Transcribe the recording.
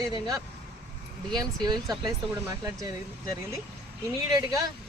అదేవిధంగా DM civil సప్లైస్తో కూడా మాట్లాడడం జరిగింది. ఇమీడియట్గా.